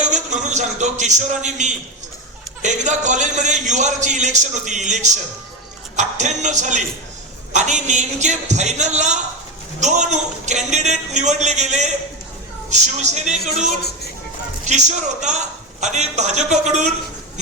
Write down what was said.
म्हणून सांगतो, किशोर आणि मी एकदा कॉलेजमध्ये UR ची इलेक्शन होती, इलेक्शन 98 साली, आणि नेमके फायनलला दोन कॅन्डिडेट निवडले गेले. शिवसेनेकडून किशोर होता आणि भाजपकडून.